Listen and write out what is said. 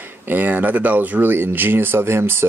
And I thought that was really ingenious of him. So.